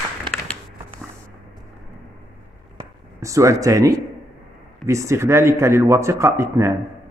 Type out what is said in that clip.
السؤال الثاني: باستغلالك للوثيقة 2.